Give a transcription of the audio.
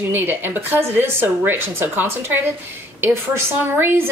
You need it. And because it is so rich and so concentrated, if for some reason